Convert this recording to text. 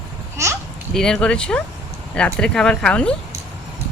হ্যাঁ। ডিনার করেছো? রাত্রে খাবার খাওনি?